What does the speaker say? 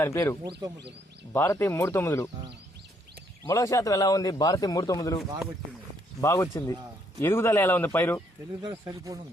దాని పేరు? 39. భారతి 39. మొలక శాతం ఎలా ఉంది భారతి 39? బాగా వచ్చింది. బాగొచ్చింది. ఎదుగుదల ఎలా ఉంది పైరు? తెలుగుదల సరిపోను.